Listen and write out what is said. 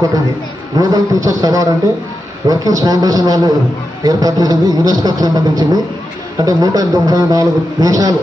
ఒకటి ఉంది. Global teachers award అంటే వర్కీస్ ఫౌండేషన్ వాళ్ళు ఏర్పాటు చేసింది, యునెస్కోకి సంబంధించింది. అంటే 194 దేశాలు.